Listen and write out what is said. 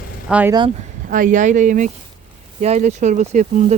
Ayran, ay yayla yemek, yayla çorbası yapımında.